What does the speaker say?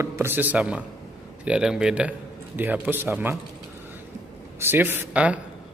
Persis sama, tidak ada yang beda. Dihapus sama. Shift A.